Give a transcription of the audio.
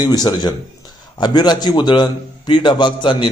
विसर्जन. अबिराची उधळण, पी डबाकचा.